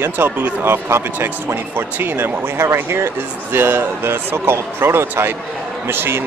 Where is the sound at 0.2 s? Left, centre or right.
Right.